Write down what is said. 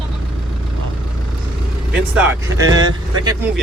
Więc tak, tak jak mówię.